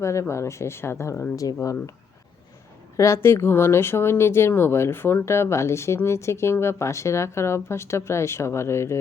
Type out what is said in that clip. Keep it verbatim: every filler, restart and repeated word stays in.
পারে মানুষের সাধারণ জীবন। রাতে ঘুমানোর সময় নিজের মোবাইল ফোনটা বালিশের নিচে কিংবা পাশে রাখার অভ্যাসটা প্রায় সবারই।